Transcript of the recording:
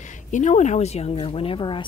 You know, when I was younger, whenever I